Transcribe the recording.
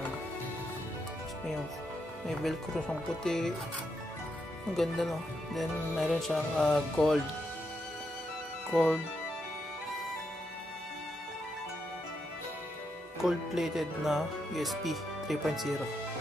May velcro siyang puti. Ang ganda, no? Then, meron siyang gold plated na USB 3.0.